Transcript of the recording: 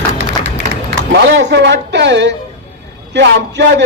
मला असं वाटतंय की आमच्या.